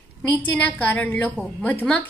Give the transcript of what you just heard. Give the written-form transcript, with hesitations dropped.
નીચેના કારણ લખો. મધમાખી.